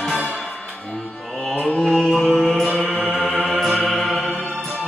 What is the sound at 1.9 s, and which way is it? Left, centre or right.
Music, centre.